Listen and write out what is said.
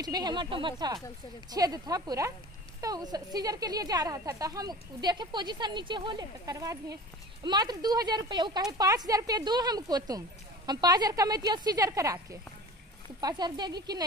में हेमाटोमा था, छेद था पूरा, तो उस सीजर के लिए जा रहा था, तो हम देखे पोजीशन नीचे हो ले तो करवा दिए। मात्र 2000 रुपये, वो कहे 5000 रुपये दो हमको तुम, हम 5000 कमेती सीजर करा के, तो 5000 देगी कि नहीं?